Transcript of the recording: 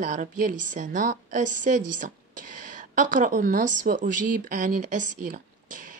العربية للسنة السادسة. أقرأ النص وأجيب عن الأسئلة.